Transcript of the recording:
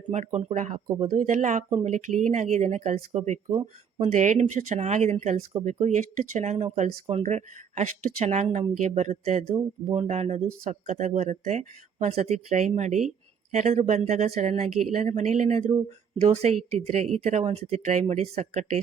ಮಾಡ್ಕೊಂಡು ಕೂಡ ಹಾಕ್ಕೋಬೋದು. ಇದೆಲ್ಲ ಹಾಕ್ಕೊಂಡ್ಮೇಲೆ ಕ್ಲೀನಾಗಿ ಇದನ್ನು ಕಲಿಸ್ಕೋಬೇಕು. ಒಂದು 2 ನಿಮಿಷ ಚೆನ್ನಾಗಿ ಇದನ್ನು ಕಲಿಸ್ಕೋಬೇಕು. ಎಷ್ಟು ಚೆನ್ನಾಗಿ ನಾವು ಕಲಿಸ್ಕೊಂಡ್ರೆ ಅಷ್ಟು ಚೆನ್ನಾಗಿ ನಮಗೆ ಬರುತ್ತೆ ಅದು ಬೋಂಡ ಅನ್ನೋದು ಸಖತ್ತಾಗಿ ಬರುತ್ತೆ. ಒಂದು ಸತಿ ಟ್ರೈ ಮಾಡಿ. ಯಾರಾದರೂ ಬಂದಾಗ ಸಡನ್ನಾಗಿ, ಇಲ್ಲಾಂದರೆ ಮನೇಲಿ ಏನಾದರೂ ದೋಸೆ ಇಟ್ಟಿದ್ದರೆ ಈ ಥರ ಒಂದು ಸತಿ ಟ್ರೈ ಮಾಡಿ, ಸಖತ್ ಟೇಸ್ಟ್.